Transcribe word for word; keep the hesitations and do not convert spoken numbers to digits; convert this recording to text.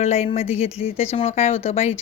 लाईनमध्ये घेतली. त्याच्यामुळं काय होतं, बाहीची.